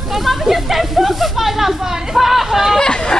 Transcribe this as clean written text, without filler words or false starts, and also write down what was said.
Warum habe ich jetzt kein Foto bei dabei?